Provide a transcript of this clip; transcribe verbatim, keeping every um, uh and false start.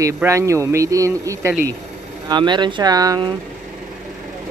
Brand new, made in Italy. Uh, meron siyang